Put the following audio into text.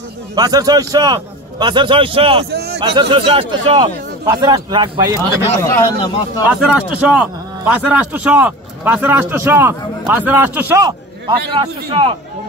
5,600, 5,600, 5,600, 800, 5,800, রাখ ভাই, 5,800, 5,800, 5,800, 5,800, 5,800।